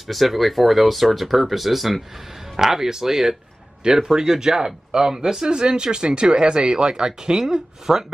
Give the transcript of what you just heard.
Specifically for those sorts of purposes, and obviously it did a pretty good job. This is interesting too. It has a king front.